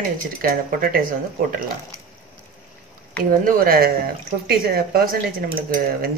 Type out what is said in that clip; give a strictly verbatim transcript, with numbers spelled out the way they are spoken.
பண்ணி வச்சுருக்க அந்த பொட்டேட்டோஸ் வந்து போட்டுடலாம். இது வந்து ஒரு ஃபிஃப்டி பர்சன்டேஜ் நம்மளுக்கு வெந்து.